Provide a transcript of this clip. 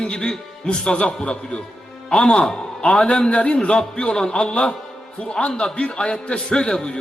Gibi mustazaf bırakılıyor. Ama alemlerin Rabbi olan Allah Kur'an'da bir ayette şöyle buyuruyor.